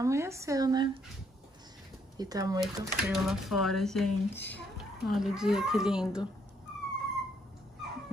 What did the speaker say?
Amanheceu, né? E tá muito frio lá fora, gente. Olha o dia, que lindo.